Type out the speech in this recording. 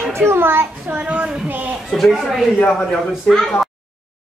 Too much, so I don't want to play it. So basically, yeah, honey, I'm gonna stay on top.